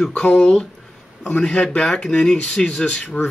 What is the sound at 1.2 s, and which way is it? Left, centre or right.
Speech, left.